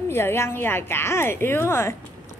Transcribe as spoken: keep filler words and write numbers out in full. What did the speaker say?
Giờ răng già cả rồi, yếu rồi.